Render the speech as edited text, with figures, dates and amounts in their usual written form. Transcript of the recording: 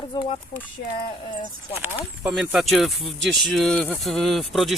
Bardzo łatwo się składa. Pamiętacie, gdzieś w Pro.